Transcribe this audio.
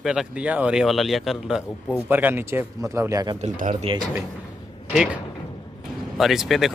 पे रख दिया और ये वाला लिया कर ऊपर का नीचे मतलब लिया कर धर दिया इस पर, ठीक। और इस पर देखो।